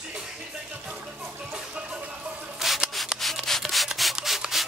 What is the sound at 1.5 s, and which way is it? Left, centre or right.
Music, centre.